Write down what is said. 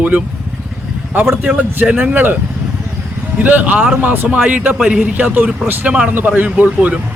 പോലും അവിടുത്തെയുള്ള ജനങ്ങൾ ഇത് 6 മാസമായിട്ട് പരിഹരിക്കാത്ത ഒരു പ്രശ്നമാണെന്ന് പറയുമ്പോൾ പോലും.